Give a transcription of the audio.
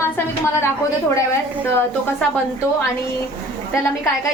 मासा मी तुम्हाला दाखवते थोड्या वेळात, तो कसा बनतो आणि त्याला मी काय काय.